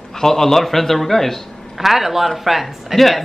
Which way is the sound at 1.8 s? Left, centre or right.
Centre.